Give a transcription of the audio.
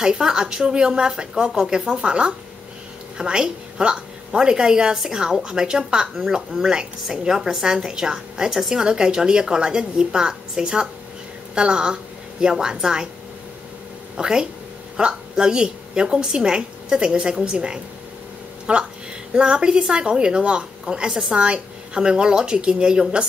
睇翻 actuarial method 嗰個嘅方法啦，係咪？好啦，我哋計嘅息口係咪將85650乘咗 percentage 啊？或者頭先我都計咗呢一個啦，12847得啦嚇，然後還債，OK，好啦，留意有公司名，一定要寫公司名。好啦，liability side 講完啦喎，講 asset side 係咪我攞住件嘢用咗？